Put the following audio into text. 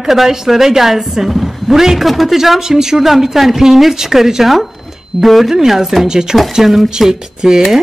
Arkadaşlara gelsin. Burayı kapatacağım. Şimdi şuradan bir tane peynir çıkaracağım. Gördüm ya az önce, çok canım çekti.